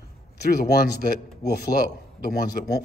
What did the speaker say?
through the ones that will flow, the ones that won't.